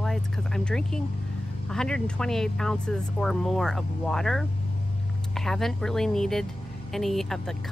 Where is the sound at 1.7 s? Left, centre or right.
Centre.